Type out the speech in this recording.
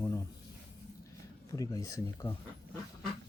이거는 뿌리가 있으니까.